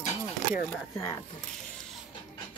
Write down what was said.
I don't care about that.